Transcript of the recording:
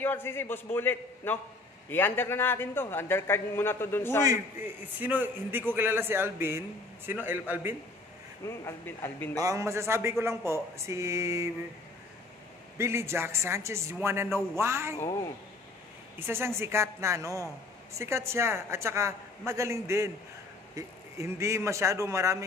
URCC, Boss Bullet, no? I-under na natin to. Undercard muna to dun sa... Uy, sino, hindi ko kilala si Alvin. Sino, Alvin? Alvin ba? Ang masasabi ko lang po, si Billy Jack Sanchez, you wanna know why? Oh. Isa siyang sikat na, no? Sikat siya at saka magaling din. Hindi masyado maraming